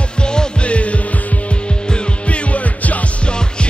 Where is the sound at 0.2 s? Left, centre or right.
Left.